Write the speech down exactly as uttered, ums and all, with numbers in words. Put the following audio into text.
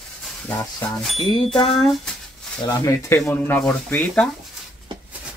La zanquita, se la metemos en una bolsita.